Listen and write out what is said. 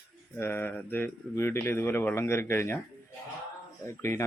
ഇത് വീട്ടിൽ ഇതുപോലെ വെള്ളം കയറി കഴിഞ്ഞാൽ ക്ലീൻ.